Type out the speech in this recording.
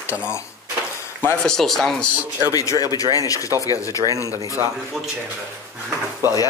Don't know. My offer still stands. It'll be drainage, because don't forget there's a drain underneath that. Wood chamber. Well, yeah.